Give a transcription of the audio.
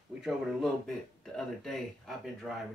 We drove it a little bit the other day. I've been driving.